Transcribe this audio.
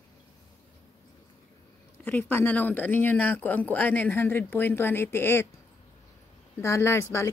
Refund na lang unta ninyo na ako ang kuan $900.188 balik.